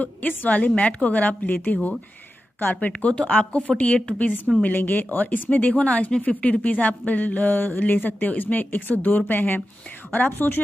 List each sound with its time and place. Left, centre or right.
0.0 s speech: left